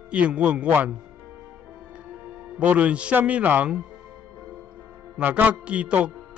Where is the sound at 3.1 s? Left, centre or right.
Centre.